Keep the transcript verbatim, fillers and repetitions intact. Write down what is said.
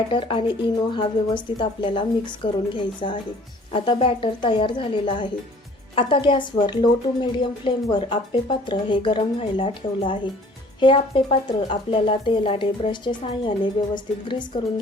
Batter आणि Eno हा व्यवस्थित आपल्याला मिक्स करून घ्यायचा आहे. आता बॅटर तयार झालेला आहे. आता गॅसवर low to medium फ्लेमवर आप्पे पात्र हे गरम व्हायला ठेवलं आहे. हे आप्पे पात्र आपल्याला तेलाने ब्रशच्या साहाय्याने व्यवस्थित ग्रीस करून.